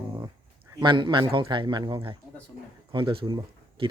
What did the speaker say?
มันของใคร มันของใคร ของตาสุนเนี่ย ของตาสุนบ่ กี่